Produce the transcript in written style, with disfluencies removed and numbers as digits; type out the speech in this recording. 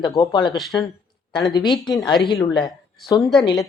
கோபாலகிருஷ்ணன் தனது வீட்டின் அருகில் உள்ள சொந்த நிலத்தில்.